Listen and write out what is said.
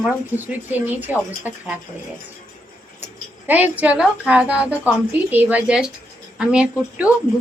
গরম খিচুড়ি খেয়ে নিয়েছি, অবস্থা খারাপ হয়ে গেছে। যাই হোক চলো, খাওয়া দাওয়া তো কমপ্লিট। এবার জাস্ট আমি আর কুট্টু।